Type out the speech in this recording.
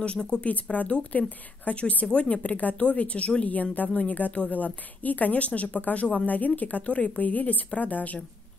Нужно купить продукты. Хочу сегодня приготовить жульен, давно не готовила. И, конечно же, покажу вам новинки, которые появились в продаже.